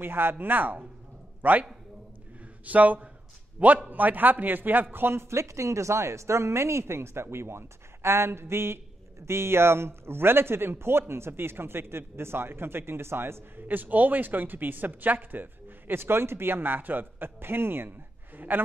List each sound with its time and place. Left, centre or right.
0.0 s a man's voice: right